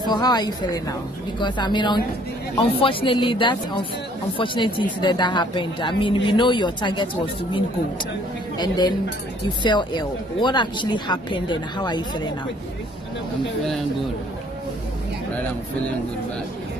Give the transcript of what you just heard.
For how are you feeling now? Because I mean, unfortunately, that unfortunate incident that happened. I mean, we know your target was to win gold, and then you fell ill. What actually happened, and how are you feeling now? I'm feeling good. Right, I'm feeling good, but.